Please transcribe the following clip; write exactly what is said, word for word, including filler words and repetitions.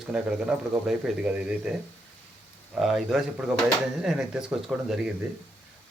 ఎక్కడికైనా అప్పటికప్పుడు అయిపోయింది కదా ఇదైతే. ఈ దోశ ఇప్పటికప్పుడు అయితే నేను తీసుకొచ్చుకోవడం జరిగింది.